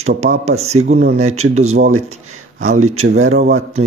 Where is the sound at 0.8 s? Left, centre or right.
Right.